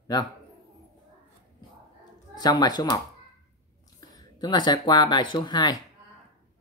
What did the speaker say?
Rồi. Xong bài số 1. Chúng ta sẽ qua bài số 2.